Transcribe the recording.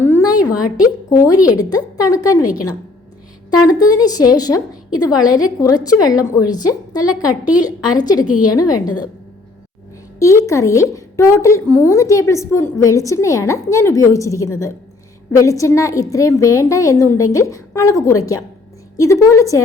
നന്നായി വാട്ടി കോരിയെടുത്ത് തണുക്കാൻ വയ്ക്കണം. തണുത്തതിന് ശേഷം ഇത് വളരെ കുറച്ച് വെള്ളം ഒഴിച്ച് നല്ല കട്ടിയിൽ അരച്ചെടുക്കുകയാണ് വേണ്ടത്. ഈ കറിയിൽ total 3 table spoon വെളിച്ചെണ്ണയാണ് ഞാൻ ഉപയോഗിച്ചിരിക്കുന്നത്. വെളിച്ചെണ്ണ ഇത്രയും വേണ്ട എന്നുണ്ടെങ്കിൽ അളവ് കുറയ്ക്കാം. ഇതുപോലെ.